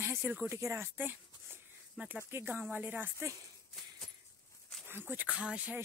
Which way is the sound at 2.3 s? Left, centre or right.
Right.